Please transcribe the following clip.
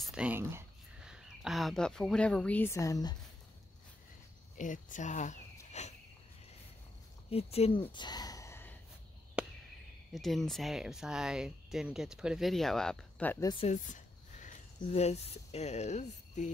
Thing. But for whatever reason, it didn't save, so I didn't get to put a video up. But this is the